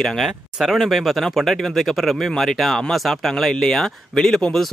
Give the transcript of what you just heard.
சரவணன் பையன் பார்த்தோன்னா பொண்டாட்டி வந்ததுக்கு அப்புறம் ரொம்ப மாறிட்டான். அம்மா சாப்பிட்டாங்களா இல்லையா, வெளியில போகும்போது.